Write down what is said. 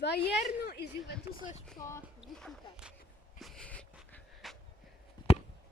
Bayernu i z Juventusu już po dwóch hitach.